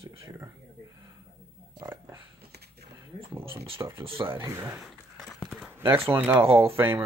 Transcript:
See here. All right. Let's move some stuff to the side here. Next one, not a Hall of Famer.